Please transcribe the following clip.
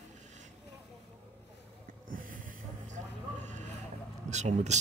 This one with the